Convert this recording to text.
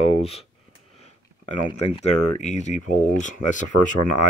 Those. I don't think they're easy pulls. That's the first one I